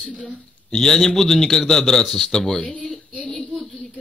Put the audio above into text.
Я не буду никогда драться с тобой. Я не буду.